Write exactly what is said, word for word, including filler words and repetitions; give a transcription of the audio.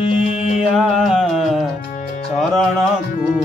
ଚରଣକୁ।